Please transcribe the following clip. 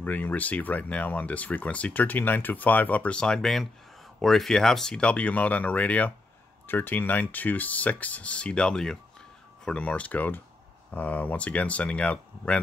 Being received right now on this frequency, 13925 upper sideband, or if you have CW mode on the radio, 13926 CW for the Morse code. Once again, sending out random.